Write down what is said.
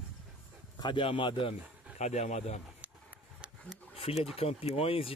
Cadê a madame? Cadê a madame? Filha de campeões de